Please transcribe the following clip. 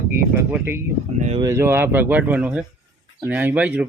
એ ભાગ વટાઈ ગયો અને હવે જો આ ભાગ વાટવાનો છે અને અહીં બાજરો.